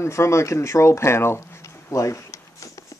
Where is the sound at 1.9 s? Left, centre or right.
Left.